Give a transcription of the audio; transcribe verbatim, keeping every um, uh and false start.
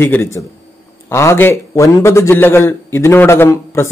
പ്രസിദ്ധീകരിച്ചത്. ആകെ ഒൻപത് ജില്ലകൾ ഇതിനോടകം.